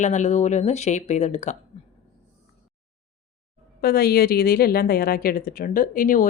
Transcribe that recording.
എല്ലാം നല്ലതുപോലെ ഒന്ന് ഷേപ്പ് ചെയ്തെടുക്കാം. അപ്പോൾ അത് ഈ ഒരു രീതിയിലെല്ലാം തയ്യാറാക്കി എടുത്തിട്ടുണ്ട്. ഇനി.